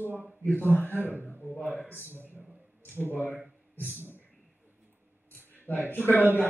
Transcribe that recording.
يطهرنا. مبارك اسمك يا رب، مبارك اسمك. طيب شو كمان؟